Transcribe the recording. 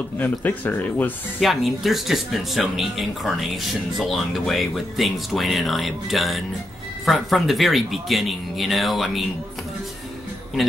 And the Fixer. It was... Yeah, I mean, there's just been so many incarnations along the way with things Dwayna and I have done from the very beginning, you know. I mean, you know,